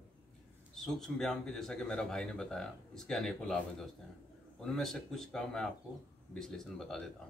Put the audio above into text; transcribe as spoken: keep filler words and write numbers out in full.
सूक्ष्म व्यायाम के जैसा कि मेरा भाई ने बताया, इसके अनेकों लाभ हैं दोस्तों। उनमें से कुछ का मैं आपको विश्लेषण बता देता हूँ।